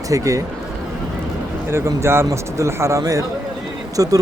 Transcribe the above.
থেকে এরকম যার মসজিদুল হারামের।